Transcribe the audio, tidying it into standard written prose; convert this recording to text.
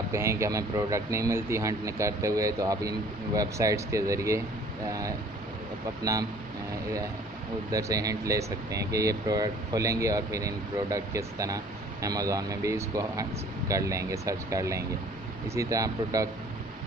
कहें कि हमें प्रोडक्ट नहीं मिलती हंट करते हुए, तो आप इन वेबसाइट्स के ज़रिए अपना उधर से हिंट ले सकते हैं कि ये प्रोडक्ट खोलेंगे और फिर इन प्रोडक्ट किस तरह अमेज़ोन में भी इसको कर लेंगे, सर्च कर लेंगे। इसी तरह प्रोडक्ट।